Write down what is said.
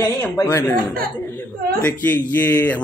देखिए ये।